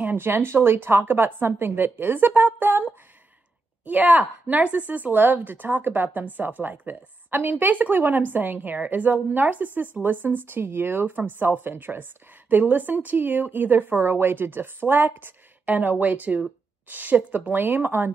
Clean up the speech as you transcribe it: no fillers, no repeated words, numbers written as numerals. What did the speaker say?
Tangentially talk about something that is about them. Yeah, narcissists love to talk about themselves like this. I mean, basically what I'm saying here is a narcissist listens to you from self-interest. They listen to you either for a way to deflect and a way to shift the blame onto